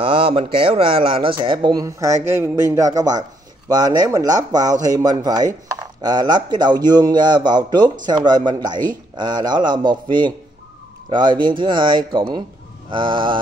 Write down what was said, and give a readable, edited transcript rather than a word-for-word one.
Mình kéo ra là nó sẽ bung hai cái viên pin ra các bạn. Và nếu mình lắp vào thì mình phải lắp cái đầu dương vào trước, xong rồi mình đẩy. Đó là một viên. Rồi viên thứ hai cũng.